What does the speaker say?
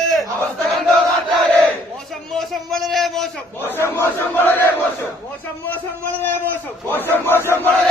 അവസ്ഥ കണ്ടോ നാട്ടാരെ? മോശം മോശം വളരെ മോശം. മോശം മോശം വളരെ മോശം. മോശം മോശം വളരെ മോശം. മോശം മോശം വളരെ.